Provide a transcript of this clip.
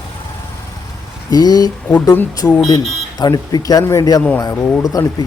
ഈ കൊടും ചൂടിൽ തണുപ്പിക്കാൻ വേണ്ടിയാന്ന് തോന്നണേ, റോഡ്.